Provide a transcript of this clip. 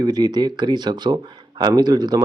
રીતે કરી શકશો. હા મિત્રો, જો તમારે